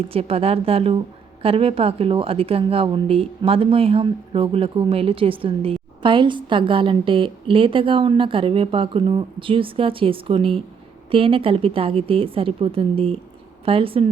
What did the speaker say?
ఇచ్చే పదార్థాలు కరివేపాకులో అధికంగా ఉండి మధుమేహం రోగులకు మేలు చేస్తుంది. పైల్స్ తగ్గాలంటే లేతగా ఉన్న కరివేపాకును జ్యూస్గా చేసుకొని తేనె కలిపి తాగితే సరిపోతుంది. పైల్స్.